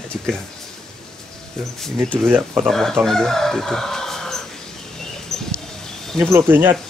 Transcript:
Juga. Ini dulu ya potong-potong itu. Ini flobenya.